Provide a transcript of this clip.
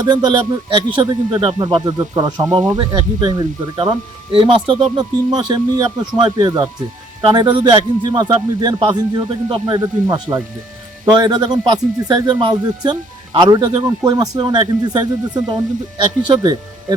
দেন, তাহলে আপনার একই সাথে কিন্তু এটা আপনার বাজারজাত করা সম্ভব হবে একই টাইমের ভিতরে। কারণ এই মাছটা তো আপনার 3 মাস এমনি আপনার সময় পেয়ে যাচ্ছে। কারণ এটা যদি 1 ইঞ্চি মাছ আপনি দেন, 5 ইঞ্চি হতে কিন্তু আপনার এটা 3 মাস লাগবে। তো এটা যখন 5 ইঞ্চি সাইজের মাছ দিচ্ছেন আর ওইটা যখন কই মাছটা যখন 1 ইঞ্চি সাইজের দিচ্ছেন, তখন কিন্তু একই সাথে।